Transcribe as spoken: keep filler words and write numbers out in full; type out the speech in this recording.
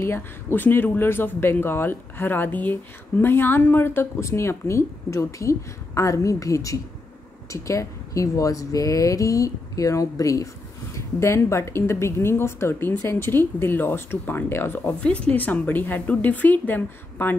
लिया। उसने rulers of Bengal हरा दिए, म्यांमार तक उसने अपनी जो थी आर्मी भेजी, ठीक है। He was very you know brave. Then but in the beginning of thirteenth century they lost to Pandyas. Obviously somebody had to defeat them.